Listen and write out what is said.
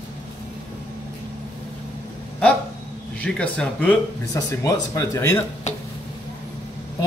Hop, j'ai cassé un peu, mais ça c'est moi, c'est pas la terrine. On